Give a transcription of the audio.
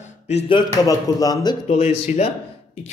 Biz 4 kabak kullandık. Dolayısıyla 2